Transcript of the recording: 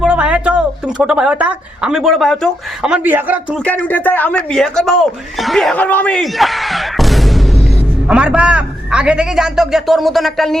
বড় ভাই আছো, তুমি ছোট ভাই হয়ে থাক, আমি বড় ভাই হতো। আমার বিয়ে করার চুলকানি উঠেছে, আমি বিয়ে করবো, বিয়ে করবো আমি। আমার বাপ আগে থেকে জানতো যে তোর মতন একটা।